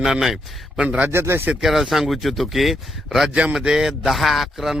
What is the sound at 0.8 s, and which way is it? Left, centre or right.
Speech, right.